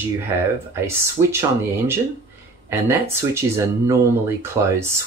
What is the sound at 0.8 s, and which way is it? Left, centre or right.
Speech, centre.